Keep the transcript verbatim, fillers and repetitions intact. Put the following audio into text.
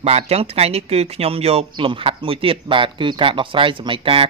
បាទអញ្ចឹងថ្ងៃនេះគឺខ្ញុំយកលំហាត់មួយទៀតបាទគឺការដោះស្រាយសមីការ។